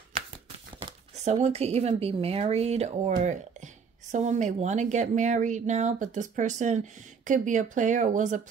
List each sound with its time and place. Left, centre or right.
0.8 s speech: right